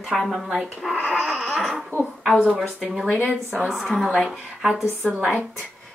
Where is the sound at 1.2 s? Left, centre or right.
Centre.